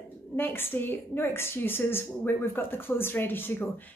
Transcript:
Next day, no excuses, we've got the clothes ready to go.